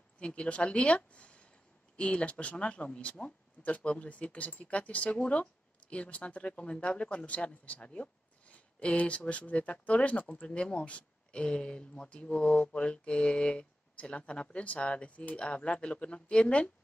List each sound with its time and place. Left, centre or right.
0.2 s speech: centre